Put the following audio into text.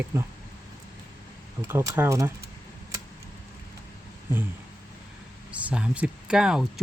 เนาะ เอาคร่าวๆนะ นี่39.